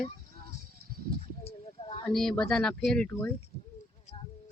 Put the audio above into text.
અને બધાના ફેવરેટ હોય.